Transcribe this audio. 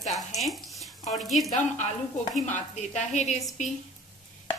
है और ये दम आलू को भी मात देता है रेसिपी।